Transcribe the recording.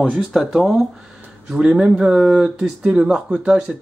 Juste à temps. Je voulais même tester le marcottage, cette